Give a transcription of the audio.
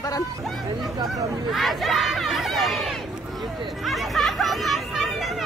And you come from UK.